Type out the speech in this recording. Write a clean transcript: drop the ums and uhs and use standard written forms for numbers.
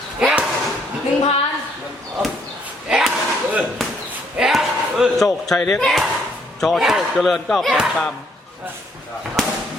1,000 โชคชัยเล็ก ชอโชคเจริญ98ฟาร์ม